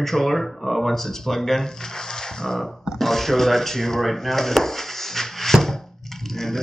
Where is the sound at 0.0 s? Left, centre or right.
Centre.